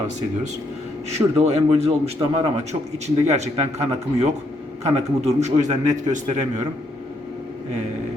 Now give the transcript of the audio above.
Tavsiye ediyoruz. Şurada o embolize olmuş damar ama çok içinde gerçekten kan akımı yok. Kan akımı durmuş. O yüzden net gösteremiyorum.